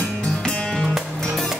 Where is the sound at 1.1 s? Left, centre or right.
Centre.